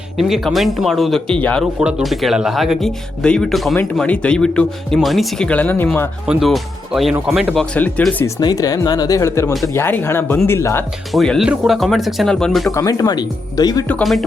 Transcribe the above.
ನಿಮಗೆ ಕಮೆಂಟ್ ಮಾಡುವುದಕ್ಕೆ ಯಾರೂ ಕೂಡ ದುಡ್ಡು ಕೇಳಲ್ಲ. ಹಾಗಾಗಿ ದಯವಿಟ್ಟು ಕಮೆಂಟ್ ಮಾಡಿ, ದಯವಿಟ್ಟು ನಿಮ್ಮ ಅನಿಸಿಕೆಗಳನ್ನು ನಿಮ್ಮ ಒಂದು ಏನು ಕಮೆಂಟ್ ಬಾಕ್ಸಲ್ಲಿ ತಿಳಿಸಿ. ಸ್ನೇಹಿತರೆ, ನಾನು ಅದೇ ಹೇಳ್ತಿರುವಂಥದ್ದು, ಯಾರಿಗೆ ಹಣ ಬಂದಿಲ್ಲ ಅವ್ರು ಎಲ್ಲರೂ ಕೂಡ ಕಮೆಂಟ್ ಸೆಕ್ಷನಲ್ಲಿ ಬಂದುಬಿಟ್ಟು ಕಮೆಂಟ್ ಮಾಡಿ, ದಯವಿಟ್ಟು ಕಮೆಂಟ್.